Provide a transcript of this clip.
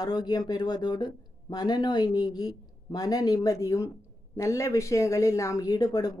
ஆரோக்கியம் பெறுவதோடு மனநோய் நீங்கி மன நிம்மதியும் நல்ல விஷயங்களில் நாம் ஈடுபடும்.